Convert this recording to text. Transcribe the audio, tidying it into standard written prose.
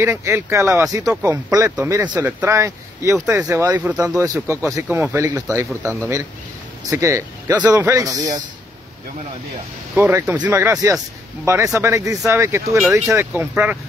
Miren el calabacito completo, miren, se lo extraen y usted se va disfrutando de su coco así como Félix lo está disfrutando, miren. Así que, gracias, don Félix. Buenos días. Dios me lo bendiga. Correcto, muchísimas gracias. Vanessa Bennett dice, sabe que tuve la dicha de comprar